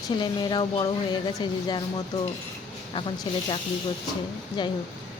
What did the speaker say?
ছেলে মেয়েরাও বড় হয়ে গেছে যে যার মতো, এখন ছেলে চাকরি করছে, যাই হোক।